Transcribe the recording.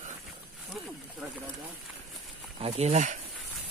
Agelah.